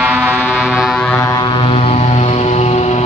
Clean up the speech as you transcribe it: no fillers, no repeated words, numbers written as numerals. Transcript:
(no speech)